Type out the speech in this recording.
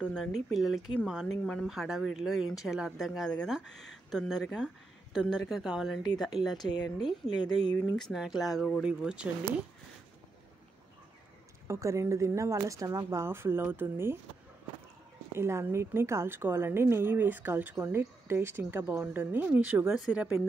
ఉంటుందండి. పిల్లలకి మార్నింగ్ మనం హడావిడిలో ఏం చేయాలో అర్థం కాదు కదా, తొందరగా తొందరగా కావాలంటే ఇలా చేయండి, లేదా ఈవినింగ్ స్నాక్ లాగా కూడా ఇవ్వచ్చండి. ఒక రెండు తిన్న వాళ్ళ స్టమక్ బాగా ఫుల్ అవుతుంది. ఇలా అన్నిటినీ కాల్చుకోవాలండి. నెయ్యి వేసి కాల్చుకోండి, టేస్ట్ ఇంకా బాగుంటుంది. మీ షుగర్ సిరప్.